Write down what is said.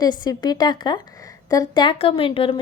Recipe टाका. तर त्या कमेंटवर.